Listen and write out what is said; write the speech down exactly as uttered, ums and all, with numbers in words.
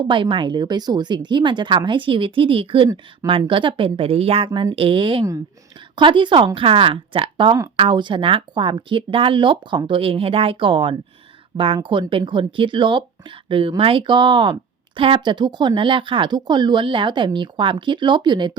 ใบใหม่ หรือไปสู่สิ่งที่มันจะทำให้ชีวิตที่ดีขึ้น มันก็จะเป็นไปได้ยากนั่นเอง ข้อที่สองค่ะ จะต้องเอาชนะความคิดด้านลบของตัวเองให้ได้ก่อน บางคนเป็นคนคิดลบ หรือไม่ก็แทบจะทุกคนนั่นแหละค่ะ ทุกคนล้วนแล้วแต่มีความคิดลบอยู่ใน